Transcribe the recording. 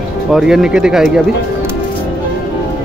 और ये निके दिखाएगी अभी।